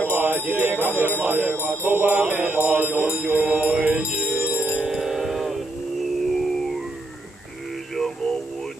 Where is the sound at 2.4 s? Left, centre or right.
Right.